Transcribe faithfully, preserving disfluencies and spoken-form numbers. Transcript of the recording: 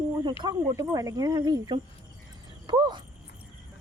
നമുക്ക് അങ്ങോട്ട് പോയാലെങ്കിൽ ഞാൻ വീഴും. പോ.